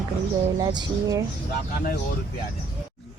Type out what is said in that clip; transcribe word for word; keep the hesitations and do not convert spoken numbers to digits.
નીકળી ગયેલા છીએ. કાકાને સો રૂપિયા.